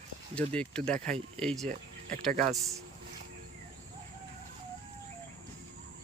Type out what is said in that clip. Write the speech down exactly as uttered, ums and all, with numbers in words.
যদি একটু দেখাই, এই যে একটা গাছ।